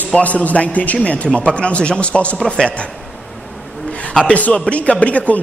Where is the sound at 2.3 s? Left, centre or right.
Centre.